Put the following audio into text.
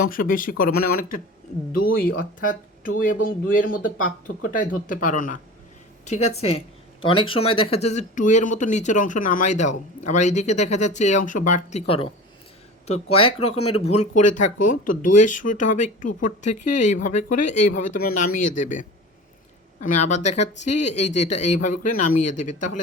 অংশ বেশি করো, মানে অনেকটা দুই, অর্থাৎ টু এবং দুইয়ের মধ্যে পার্থক্যটাই ধরতে পারো না, ঠিক আছে? তো অনেক সময় দেখা যায় যে টু এর মতো নিচের অংশ নামাই দাও, আবার এইদিকে দেখা যাচ্ছে এই অংশ বাড়তি করো। তো কয়েক রকমের ভুল করে থাকো। তো দুইয়ের শুরুটা হবে একটু উপর থেকে, এইভাবে করে এইভাবে তোমরা নামিয়ে দেবে। আমি আবার দেখাচ্ছি, এই যে এটা এইভাবে করে নামিয়ে দেবে, তাহলে।